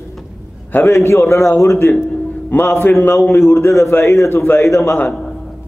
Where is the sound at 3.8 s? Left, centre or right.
Left.